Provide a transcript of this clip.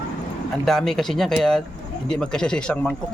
Ang dami kasi niya kaya hindi magkasya sa isang mangkok.